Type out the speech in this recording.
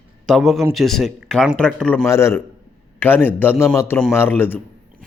తవ్వకం చేసే కాంట్రాక్టర్లు మారారు, కానీ దందా మాత్రం మారలేదు.